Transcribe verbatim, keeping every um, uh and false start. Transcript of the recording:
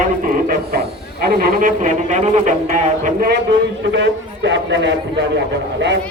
ते येत असतात आणि म्हणूनच या ठिकाणी मी त्यांना धन्यवाद देऊ इच्छितो की आपल्या या ठिकाणी आपण आलात.